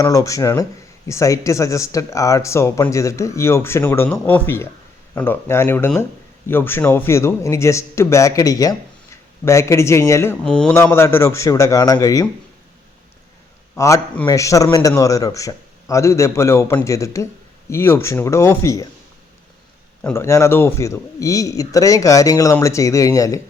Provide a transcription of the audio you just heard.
ഓപ്ഷനാണ്. ഈ site suggested ads open ചെയ്തിട്ട് ഈ ഓപ്ഷൻ കൂടെ ഒന്ന് ഓഫ് ചെയ്യുക. കണ്ടോ, ഞാനിവിടുന്ന് ഈ ഓപ്ഷൻ ഓഫ് ചെയ്തു. ഇനി ജസ്റ്റ് ബാക്ക് അടിക്കുക. ബാക്ക് അടിച്ച് കഴിഞ്ഞാൽ മൂന്നാമതായിട്ടൊരു ഓപ്ഷൻ ഇവിടെ കാണാൻ കഴിയും, ആഡ് മെഷർമെൻറ്റ് എന്ന് പറയുന്നൊരു ഓപ്ഷൻ. അതും ഇതേപോലെ ഓപ്പൺ ചെയ്തിട്ട് ഈ ഓപ്ഷൻ കൂടെ ഓഫ് ചെയ്യുക. കണ്ടോ, ഞാനത് ഓഫ് ചെയ്തു. ഈ ഇത്രയും കാര്യങ്ങൾ നമ്മൾ ചെയ്ത് കഴിഞ്ഞാൽ.